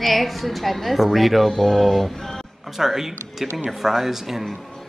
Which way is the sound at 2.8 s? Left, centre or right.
Centre.